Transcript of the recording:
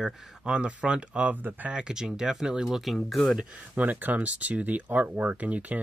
On the front of the packaging, definitely looking good when it comes to the artwork, and you can